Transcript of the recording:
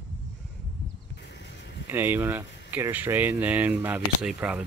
You know, you want to get her straight, and then obviously probably